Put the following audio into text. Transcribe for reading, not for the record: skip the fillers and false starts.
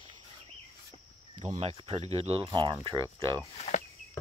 Gonna make a pretty good little farm truck though.